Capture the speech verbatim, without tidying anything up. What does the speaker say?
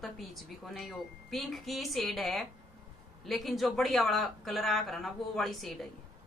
तो पीच भी को नहीं हो, पिंक की शेड है, लेकिन जो बढ़िया वाला कलर आया करा ना वो वाली शेड है ये।